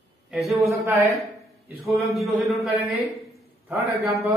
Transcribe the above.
ऐसे हो सकता है, इसको भी हम जीरो से डिनोट करेंगे। Third example.